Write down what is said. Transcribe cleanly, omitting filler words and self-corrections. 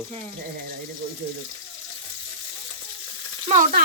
হ্যাঁ। মা ওটা।